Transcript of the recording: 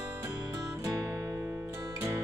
(no speech)